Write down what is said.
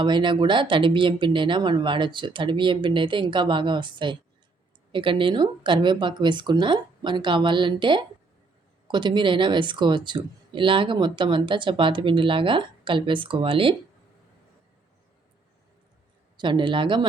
అవైనా కూడా తడి బియ్యం పిండి అయినా మనం వాడచ్చు. తడి బియ్యం పిండి అయితే ఇంకా బాగా వస్తాయి. ఇక్కడ నేను కరివేపాకు వేసుకున్నా, మనకు కావాలంటే కొత్తిమీర అయినా వేసుకోవచ్చు. ఇలాగ మొత్తం అంతా చపాతీ పిండిలాగా కలిపేసుకోవాలి. చూడండి, ఇలాగా.